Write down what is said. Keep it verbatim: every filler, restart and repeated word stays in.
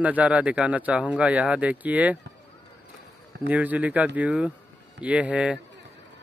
नज़ारा दिखाना चाहूँगा। यहाँ देखिए निरजुली का व्यू ये है।